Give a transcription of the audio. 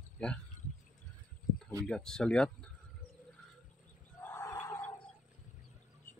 Ya. Kita lihat, saya lihat.